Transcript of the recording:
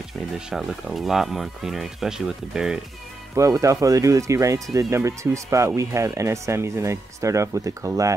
Which made this shot look a lot more cleaner, especially with the Barrett. But without further ado, let's get right into the number 2 spot. We have NSM. He's going to start off with the Collat.